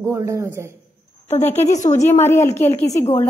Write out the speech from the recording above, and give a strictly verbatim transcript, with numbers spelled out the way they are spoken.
Golden हो जाए। तो देखिए जी सूजी हमारी हल्की हल्की सी गोल्डन।